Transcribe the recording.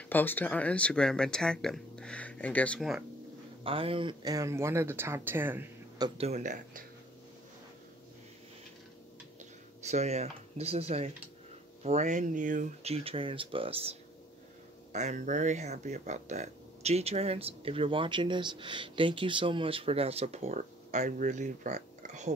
Post it on Instagram and tag them. And guess what? I am one of the top 10 of doing that. So yeah, this is a brand new GTrans bus. I'm very happy about that. GTrans, if you're watching this, thank you so much for that support. I really hope.